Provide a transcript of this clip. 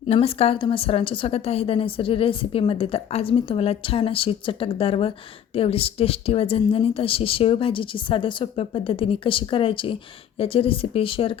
नमस्कार, तुम्हा सर्वांचे स्वागत आहे धनेश्वरी रेसिपीमध्ये. तर आज मी तुम्हाला छान अशी चटकदार व तेवढीच टेस्टी व झणझणीत अशी शेवभाजीची साध्या सोप्या पद्धतीने कशी करायची याची रेसिपी शेअर.